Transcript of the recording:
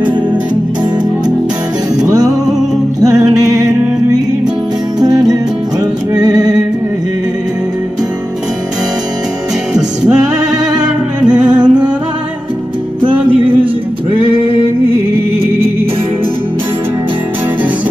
Blue turning green, then it was red. The siren in the night, the music played.